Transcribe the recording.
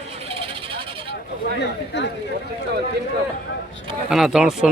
આના 300.